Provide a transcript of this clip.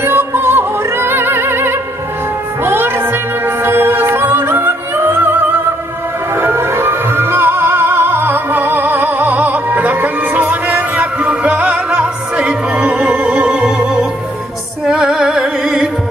Mio cuore, forse non so solo io. Mamma, la canzone mia più bella sei tu, sei tu.